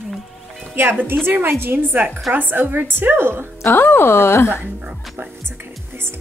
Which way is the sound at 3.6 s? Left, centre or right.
Left.